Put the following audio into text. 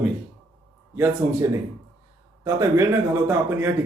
यात संशय नाही. तर आता वेळ न घालवता आपण या ठिकाणी.